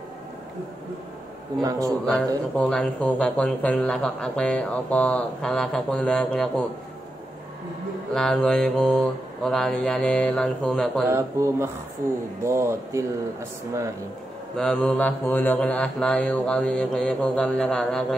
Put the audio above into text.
Iku mansubatun. Iku mansubatun ben nasabake apa salah satu baqiyaku. La ghairu ora liyane mansubatun. Babu makhfudatil asma'i. Babu makhfudatil asma'i utawi iku kang nerangake.